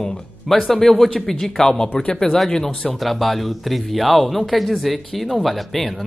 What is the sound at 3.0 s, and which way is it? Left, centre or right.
A man's voice, centre.